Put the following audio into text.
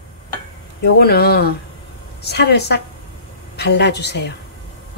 요거는 살을 싹 발라주세요.